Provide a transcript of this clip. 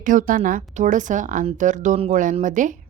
ठेवताना थोडंसं अंतर दोन गोळ्यांमध्ये.